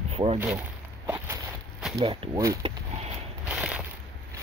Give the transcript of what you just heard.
Before I go back to work.